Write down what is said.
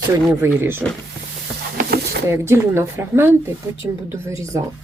Сьогодні виріжу. Бачите, як ділю на фрагменти, потім буду вирізати.